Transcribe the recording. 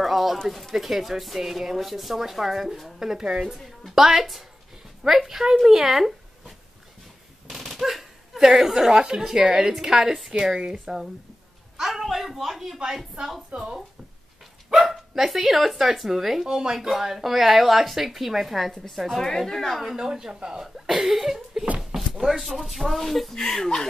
All the kids are staying in, which is so much farther from the parents. But right behind Leanne, there is a rocking chair, and it's kind of scary, so. I don't know why you're blocking it by itself, though. Next thing you know, it starts moving. Oh my god. Oh my god, I will actually pee my pants if it starts moving. I'll open that window and jump out. Alexa, what's wrong with you?